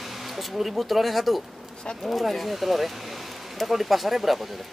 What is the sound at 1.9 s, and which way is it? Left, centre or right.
Speech, centre.